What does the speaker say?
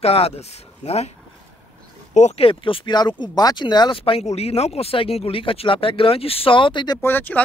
Né? Por quê? Porque os pirarucu batem nelas para engolir, não conseguem engolir, que a tilápia é grande, solta e depois a tilápia.